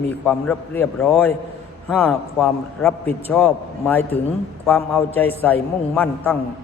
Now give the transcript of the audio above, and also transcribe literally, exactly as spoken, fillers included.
มีความเรียบร้อย ห้า ความรับผิดชอบ หมายถึงความเอาใจใส่มุ่งมั่นตั้ง